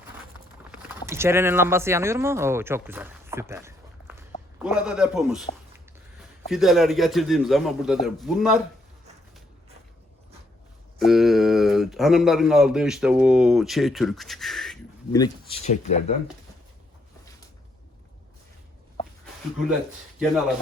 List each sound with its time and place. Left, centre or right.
0.7 s speech: centre
6.5 s speech: centre
11.0 s speech: centre
15.6 s speech: left